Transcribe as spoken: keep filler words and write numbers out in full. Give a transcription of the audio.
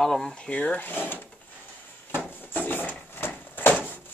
Bottom here. Let's see.